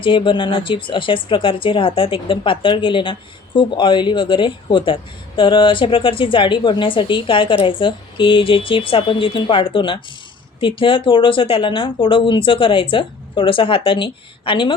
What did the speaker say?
हे banana chips अशाच प्रकारचे राहतात, एकदम पातळ गेले ना खूप ऑइली वगैरे होतात. तर अशा प्रकारची जाडी पडण्यासाठी काय करायचं की जे चिप्स आपण जिथून पाडतो ना तिथं थोडंसं त्याला ना थोडं उंच करायचं थोडंसं हाताने आणि मग.